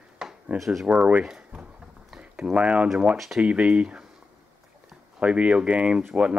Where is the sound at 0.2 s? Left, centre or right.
Centre.